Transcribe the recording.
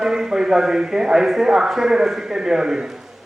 पैजा जिंके, ऐसे अक्षरे रसिके मिळविणे.